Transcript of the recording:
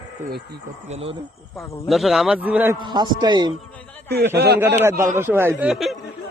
তো কি করতে গেল? পাগল। দর্শক, আমার জীবনে ফার্স্ট টাইম শ্মশান ঘাটে রাত 12টার সময় আইছি।